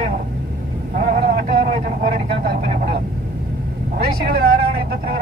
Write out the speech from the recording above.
അവരവരുടെ നാട്ടുകാരുമായിട്ടാണ് പോരടിക്കാൻ താല്പര്യപ്പെടുക. ഖുറൈശികളിൽ ആരാണ് യുദ്ധത്തിന്?